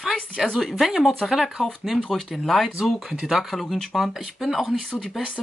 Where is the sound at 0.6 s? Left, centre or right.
Centre.